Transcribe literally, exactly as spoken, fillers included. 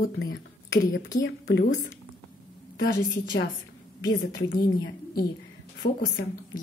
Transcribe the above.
Плотные, крепкие, плюс даже сейчас без затруднения и фокуса.